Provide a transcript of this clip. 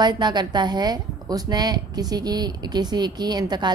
इतना करता है, उसने किसी की इंतकाल।